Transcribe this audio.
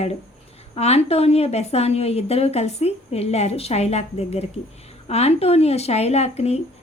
Antonio, బసానియో ఇద్దరూ కలిసి వెళ్ళారు షైలాక్ దగ్గరికి. ఆంటోనియో షైలాక్ని